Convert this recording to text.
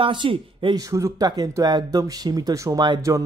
আসি, এই সুযোগটা কিন্তু একদম সীমিত সময়ের জন্য।